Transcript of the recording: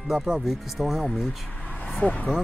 Dá para ver que estão realmente focando.